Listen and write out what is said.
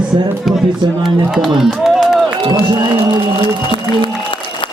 Серед професіональних команд. Бажаємо їм успіхів.